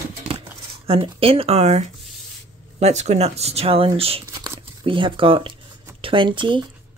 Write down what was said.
And in our Let's Go Nuts challenge, we have got 20